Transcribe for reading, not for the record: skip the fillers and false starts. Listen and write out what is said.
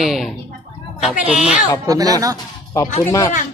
ขอบคุณมาก ขอบคุณมาก ขอบคุณมาก